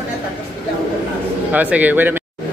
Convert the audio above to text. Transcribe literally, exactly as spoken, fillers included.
Tapos bigla ako papasok. Oh, sige, wait a minute.